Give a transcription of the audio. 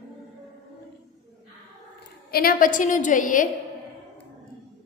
એના પછીનું જોઈએ.